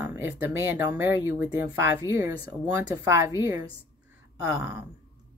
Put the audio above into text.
If the man don't marry you within 5 years, 1 to 5 years,